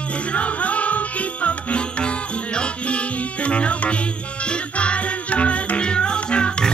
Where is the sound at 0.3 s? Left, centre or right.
Left.